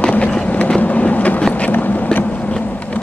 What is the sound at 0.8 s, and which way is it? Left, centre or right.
Vehicle, left.